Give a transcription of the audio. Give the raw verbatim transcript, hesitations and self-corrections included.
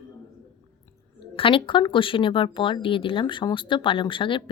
খানিকক্ষণ কষিয়ে নেবার পর দিয়ে দিলাম সমস্ত পালং শাকের।